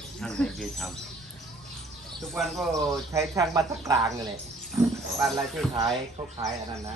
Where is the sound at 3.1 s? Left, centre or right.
Centre.